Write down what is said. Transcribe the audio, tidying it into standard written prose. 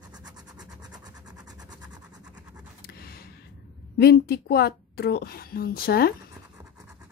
24 non c'è.